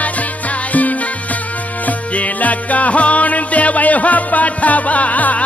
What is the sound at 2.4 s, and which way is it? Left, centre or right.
Music, left.